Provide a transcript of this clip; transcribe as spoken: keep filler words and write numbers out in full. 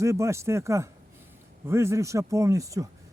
Ви бачите, яка визрівша повністю.